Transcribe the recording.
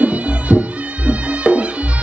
(no speech)